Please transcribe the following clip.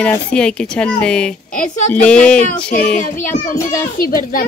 Así hay que echarle Es otro leche. Cacao que se había comido así, ¿verdad?